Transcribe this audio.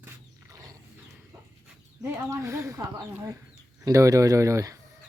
ได้เอามาให้ได้ดูข่าวก็เอาหน่อย โดยโดยโดยโดย